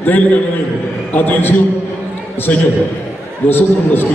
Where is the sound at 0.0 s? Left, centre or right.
Left.